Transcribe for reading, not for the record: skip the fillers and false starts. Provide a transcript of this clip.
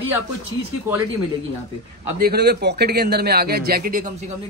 आपको चीज की क्वालिटी मिलेगी यहाँ पे। आप देख रहे हो पॉकेट के अंदर में आ गया जैकेट, ये कम से कम।